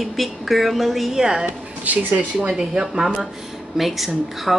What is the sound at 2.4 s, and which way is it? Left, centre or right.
Speech, centre.